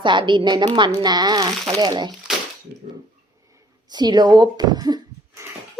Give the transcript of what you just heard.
ซาดินในน้ำมันนะเขาเรียกอะไร Syrup.